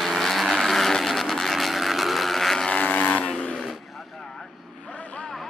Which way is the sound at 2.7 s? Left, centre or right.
Left.